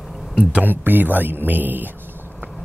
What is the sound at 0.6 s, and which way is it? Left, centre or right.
Speech, right.